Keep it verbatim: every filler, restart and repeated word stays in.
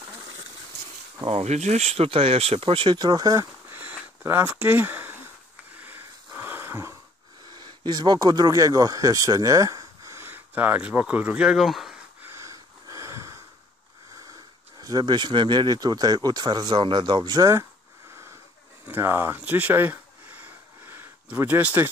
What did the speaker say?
O, widzisz, tutaj jeszcze posiej trochę trawki. I z boku drugiego jeszcze, nie? Tak, z boku drugiego. Żebyśmy mieli tutaj utwardzone dobrze. Tak, dzisiaj dwudziesty.